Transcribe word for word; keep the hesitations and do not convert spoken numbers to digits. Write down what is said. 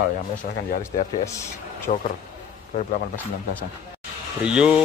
Yang misalkan Yaris T R D S Joker dua ribu delapan belas sembilan belas. Brio.